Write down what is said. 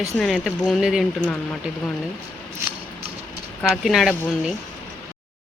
నేనైతే బూందీ తింటున్నాను అనమాట. ఇదిగోండి కాకినాడ బూందీ.